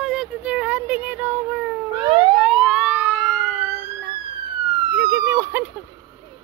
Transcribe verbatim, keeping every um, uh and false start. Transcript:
They're handing it over by hand. You give me one.